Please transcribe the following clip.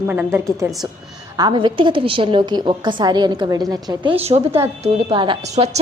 మనందరికీ తెలుసు. ఆమె వ్యక్తిగత విషయంలోకి ఒక్కసారి కనుక వెళ్ళినట్లయితే శోభితా ధూళిపాళ స్వచ్ఛ.